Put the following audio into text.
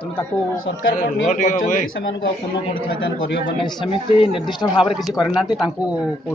ତେଣୁ ତାକୁ ସରକାର କ'ଣ ନିୟମ କରିଛନ୍ତି କି ସେମାନଙ୍କୁ ଆଉ ପୁନଃ ଭୋଟ ଥଇଥାନ କରିହେବନି? ସେମିତି ନିର୍ଦ୍ଦିଷ୍ଟ ଭାବରେ କିଛି କରିନାହାନ୍ତି ତାଙ୍କୁ।